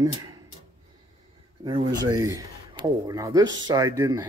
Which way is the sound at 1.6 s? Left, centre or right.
Centre.